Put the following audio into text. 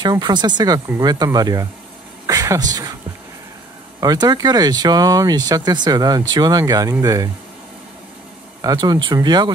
채용 프로세스가 궁금했단 말이야. 그래가지고 얼떨결에 시험이 시작됐어요. 난 지원한 게 아닌데. 아, 좀 준비하고.